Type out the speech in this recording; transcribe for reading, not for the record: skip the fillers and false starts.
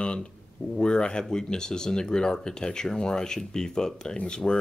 Where I have weaknesses in the grid architecture and where I should beef up things, where